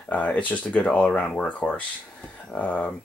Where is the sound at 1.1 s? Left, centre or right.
Centre.